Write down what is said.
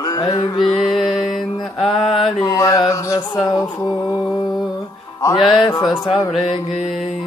Evin ali efesaufu, jefestravregin.